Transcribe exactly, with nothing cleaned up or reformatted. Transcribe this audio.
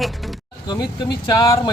कमीत कमी चार.